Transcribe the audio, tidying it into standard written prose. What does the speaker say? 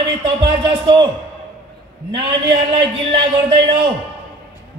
हामी तपाईँ जस्तो नानीहरूलाई गिल्ला गर्दैनौँ।